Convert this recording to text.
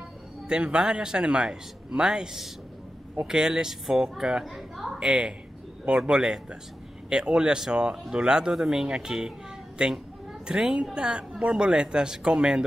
Tem vários animais, mas o que eles focam é borboletas. E olha só, do lado de mim aqui tem 30 borboletas comendo.